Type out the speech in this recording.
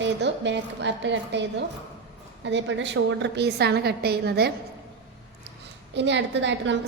ചെയ്തു, back part cut ചെയ്തു. അതേപോലെ ഷോൾഡർ പീസാണ് കട്ട് ചെയ്യുന്നത്. ഇനി അടുത്തതായിട്ട് നമുക്ക്